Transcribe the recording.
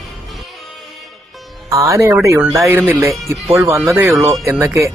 ആന എവിടെ ഉണ്ടായിരുന്നില്ലേ, ഇപ്പോൾ വന്നതേയുള്ളോ എന്നൊക്കെ.